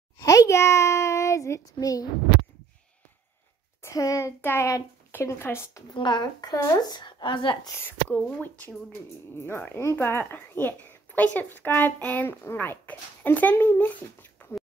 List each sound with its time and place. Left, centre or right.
0.2 s a sound: left
3.8 s speech: left
4.4 s a woman's voice: left
5.9 s a woman's voice: left
8.1 s a woman's voice: left
14.4 s a sound: left